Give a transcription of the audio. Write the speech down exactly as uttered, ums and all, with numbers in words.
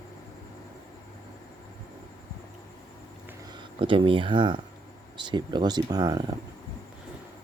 ก็จะมีห้า สิบ แล้วก็สิบห้านะครับ